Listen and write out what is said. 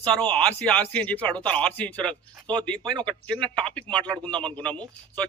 RC RC అని చెప్పి అడుగుతారు, RC insurance. So దీనిపైన ఒక చిన్న టాపిక్ మాట్లాడుకుందాం అనుకున్నాము. సో.